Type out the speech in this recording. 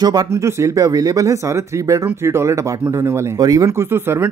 जो अपार्टमेंट जो सेल पे अवेलेबल है सारे 3 bedroom 3 toilet apartment होने वाले हैं और इवन कुछ तो सर्वेंट।